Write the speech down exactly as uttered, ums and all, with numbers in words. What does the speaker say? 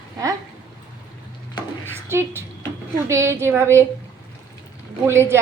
হ্যাঁ, স্ট্রিট ফুডে যেভাবে বলে যায়।